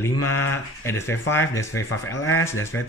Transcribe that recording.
5, DSP5, DSP5 LS, DSP.